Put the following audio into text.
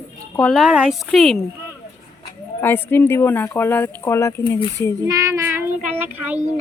কলার ice cream? Ice cream দিব না, কলা কলা কিনে দিচ্ছি এই যে। না না, আমি কলা খাই।